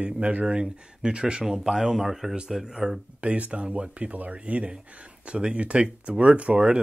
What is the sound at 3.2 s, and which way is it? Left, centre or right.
Speech, right.